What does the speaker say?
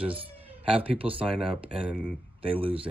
Just have people sign up and they lose it.